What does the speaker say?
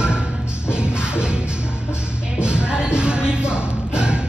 How they do it where you from?